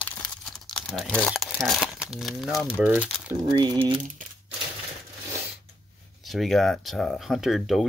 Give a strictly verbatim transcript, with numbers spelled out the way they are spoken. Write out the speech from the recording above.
All right, here's pack number three. So we got uh, Hunter Dozier.